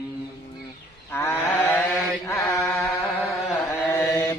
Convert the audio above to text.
ឯង។